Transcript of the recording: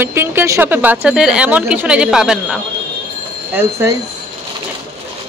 Twinkle শপে বাচ্চাদের এমন কিছু নেই যে পাবেন না। L size.